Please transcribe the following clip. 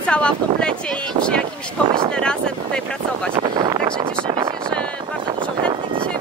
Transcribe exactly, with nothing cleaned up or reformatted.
Cała w komplecie i przy jakimś pomyśle razem tutaj pracować. Także cieszymy się, że bardzo dużo chętnych dzisiaj.